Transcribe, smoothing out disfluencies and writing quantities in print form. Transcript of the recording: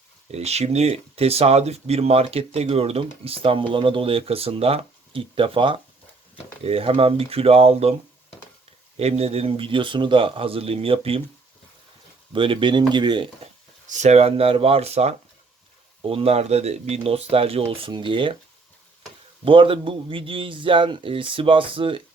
Şimdi tesadüf bir markette gördüm. İstanbul Anadolu yakasında ilk defa. Hemen bir kilo aldım. Hem de dedim videosunu da hazırlayayım, yapayım. Böyle benim gibi sevenler varsa onlar da bir nostalji olsun diye. Bu arada bu videoyu izleyen Sivaslı